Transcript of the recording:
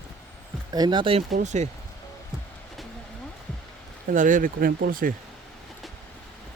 Ay, natay yung pulse eh. Ay, naririnig ko na yung pulse eh.